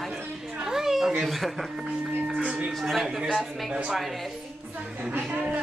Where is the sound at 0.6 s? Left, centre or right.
Centre.